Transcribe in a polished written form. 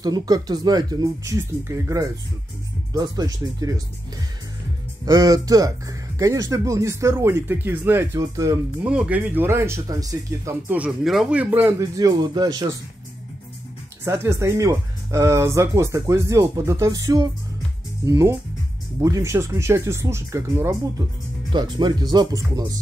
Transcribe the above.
Ну, как-то, знаете, ну, чистенько играет все. То есть, достаточно интересно. Так, конечно, был не сторонник таких, знаете, вот много видел раньше, там всякие там тоже мировые бренды делают, да, сейчас, соответственно, и Мио закос такой сделал под это все, но будем сейчас включать и слушать, как оно работает. Так, смотрите, запуск у нас.